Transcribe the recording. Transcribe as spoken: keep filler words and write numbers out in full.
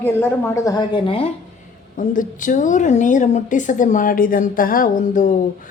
ಎಲ್ಲರೂ ಮಾಡೋದು ಹಾಗೇನೆ, ಒಂದು ಚೂರು ನೀರು ಮುಟ್ಟಿಸದೆ ಮಾಡಿದಂತಹ ಒಂದು.